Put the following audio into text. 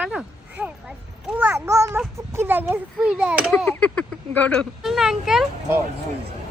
গরম না আঙ্কেল?